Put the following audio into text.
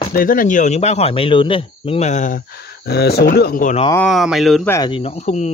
Đây rất là nhiều những bác hỏi máy lớn đây, nhưng mà số lượng của nó máy lớn về thì nó cũng không.